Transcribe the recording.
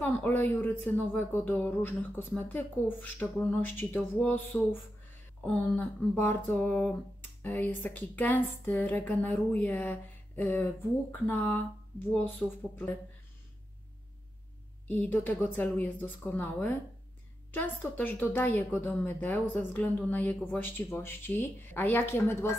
Używam oleju rycynowego do różnych kosmetyków, w szczególności do włosów. On bardzo jest taki gęsty, regeneruje włókna włosów i do tego celu jest doskonały. Często też dodaję go do mydeł ze względu na jego właściwości. A jakie mydła